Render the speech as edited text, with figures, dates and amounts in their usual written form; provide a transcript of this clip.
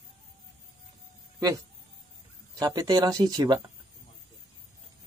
Wih, capite ilang siji, Pak.